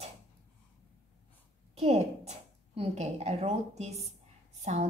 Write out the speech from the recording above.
Kit. Okay, I wrote this sound.